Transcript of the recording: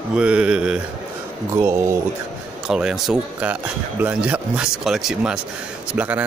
Wah, gold. Kalau yang suka belanja emas, koleksi emas. Sebelah kanan.